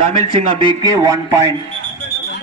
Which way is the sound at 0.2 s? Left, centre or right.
Centre.